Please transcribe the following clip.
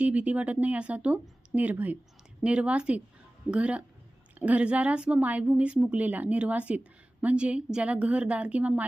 भीती वाटत नाही असा तो निर्भय. निर्वासित, घरदारास व मायभूमीस मुकलेला. निर्वासित म्हणजे ज्याला घरदार किंवा.